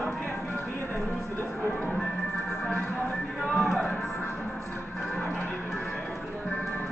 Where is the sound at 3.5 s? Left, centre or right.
Centre.